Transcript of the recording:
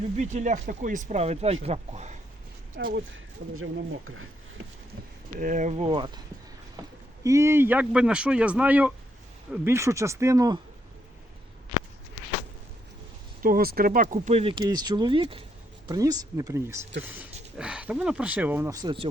Любителях такої справи, дай тряпку. А от вона вже вона мокра. Вот. І якби на що я знаю, більшу частину того скарба купив якийсь чоловік. Приніс? Не приніс. Та воно паршиво, воно все.